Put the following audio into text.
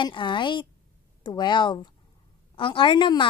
Ay 12. Ang R naman